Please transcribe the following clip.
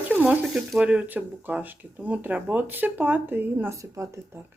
Потім можуть утворюватися букашки, тому треба отсипати і насипати так.